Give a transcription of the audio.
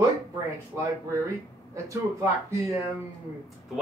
White Branch Library at 2 o'clock p.m. The